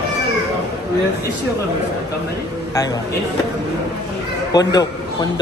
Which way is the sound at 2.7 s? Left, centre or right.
Centre.